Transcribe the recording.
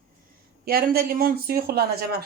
Yarım da limon suyu kullanacağım.